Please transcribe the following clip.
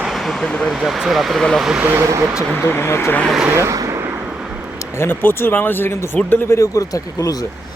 Food delivery যাচ্ছে, রাতের বেলা food delivery করছে কিন্তু মনে হচ্ছে বাংলাদেশিরা। এখানে প্রচুর বাংলাদেশিরা কিন্তু ফুড ডেলিভারিও করে থাকে ক্লুজে।